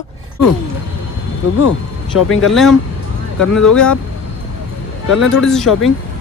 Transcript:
गुग्गू shopping कर लें हम, करने दोगे आप? कर लें थोड़ी सी शॉपिंग।